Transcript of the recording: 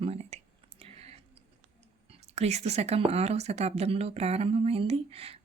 అనేది క్రీస్తు శకం 6వ శతాబ్దంలో ప్రారంభమైంది.